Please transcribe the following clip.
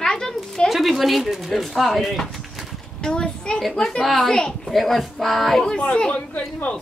I done six. Chubby Bunny. It was 5. It was 6. It was 5. It was 5. It was 6. What have you got in your mouth?